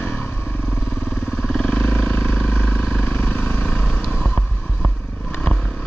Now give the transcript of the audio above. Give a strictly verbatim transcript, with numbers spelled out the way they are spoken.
(no speech)